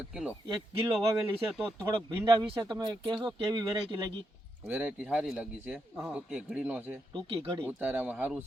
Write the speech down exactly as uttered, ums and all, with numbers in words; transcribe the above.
Kilo. એક kilo વાવેલી છે. તો થોડોક ભીંડા વિશે તમે કહેશો, કેવી વેરાયટી લાગી? વેરાયટી સારી લાગી છે. હા. ટૂંકી ઘડીનો છે. ટૂંકી ઘડી. ઉતારામાં સારું.